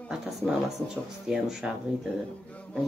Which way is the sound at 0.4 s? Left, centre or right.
Left.